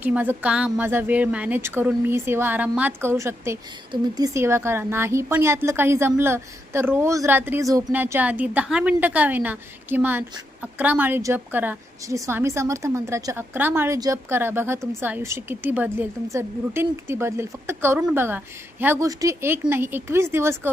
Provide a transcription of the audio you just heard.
की माझं काम, माझा वेळ मॅनेज करून मी ही सेवा आरामात करू शकते, तुम्ही ती सेवा करा. नाही पण यातलं काही जमलं तर रोज रात्री झोपण्याच्या आधी 10 मिनटं का होईना किमान 11 माळी जप करा. श्री स्वामी समर्थ मंत्राच्या 11 माळी जप करा. बघा तुमचं आयुष्य किती बदलेल, तुमचं रुटीन किती बदलेल. फक्त करून बघा. ह्या गोष्टी एक नाही 21 दिवस करून.